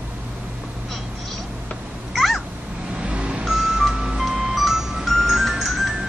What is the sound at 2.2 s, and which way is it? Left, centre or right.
Cat, centre.